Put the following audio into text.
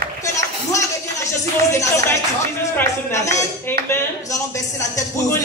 Que la gloire revienne à Jésus-Christ de Glory come back Nazareth. to Jesus Christ of Nazareth. Amen. Nous allons baisser la tête pour We're going